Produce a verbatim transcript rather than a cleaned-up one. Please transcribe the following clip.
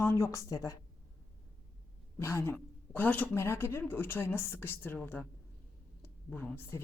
An yok sitede. Yani o kadar çok merak ediyorum ki üç ay nasıl sıkıştırıldı bu.